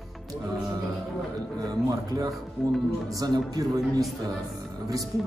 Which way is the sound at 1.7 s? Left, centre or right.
Right.